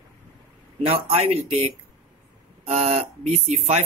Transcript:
Now I will take a BC5